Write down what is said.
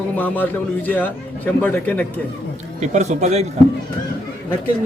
मामा असल्यामुळे विजय हा 100% नक्की आहे. पेपर सोपा जाईल का? नक्कीच.